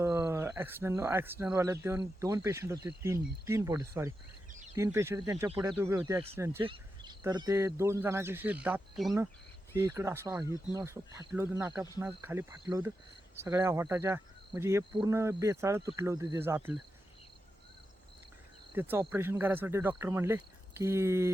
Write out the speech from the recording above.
ॲक्सिडेंटवाले दोन दोन पेशंट होते, तीन तीन पुढे, सॉरी, तीन पेशंट त्यांच्या पुढ्यात उभे होते ॲक्सिडेंटचे. तर ते दोन जणांचे असे दात पूर्ण हे इकडं असं इथनं असं फाटलं होतं, नाकापासून खाली फाटलं होतं सगळ्या होटाच्या, म्हणजे हे पूर्ण बेचाळं तुटलं होतं ते जातलं. त्याचं ऑपरेशन करायसाठी डॉक्टर म्हणले की.